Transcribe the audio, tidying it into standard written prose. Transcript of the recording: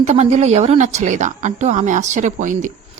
ఇంతమందిలో ఎవరూ నచ్చలేదా అంటూ ఆమె ఆశ్చర్యపోయింది.